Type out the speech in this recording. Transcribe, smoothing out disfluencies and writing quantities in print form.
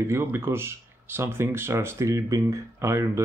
Video because some things are still being ironed.